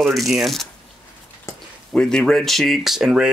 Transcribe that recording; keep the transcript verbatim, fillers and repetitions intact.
Colored again with the red cheeks and red.